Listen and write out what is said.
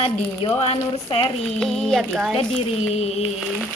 Di Yoa Nursery di Kediri.